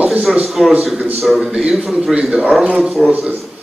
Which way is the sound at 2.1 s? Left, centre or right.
Centre.